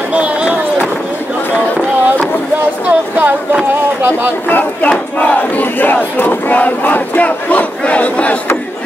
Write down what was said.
Μαρούλια στο χαλβά, τα μαρούλια στο χαλβά και το χαλβά.